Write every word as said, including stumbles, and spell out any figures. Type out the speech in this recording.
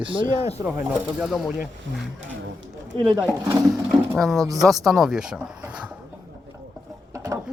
No jest trochę, no to wiadomo, nie? Ile dajesz? No, no, zastanowię się.